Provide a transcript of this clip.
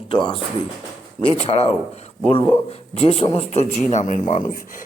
তো আসবেই। এছাড়াও বলবো, যে সমস্ত জি নামের মানুষ।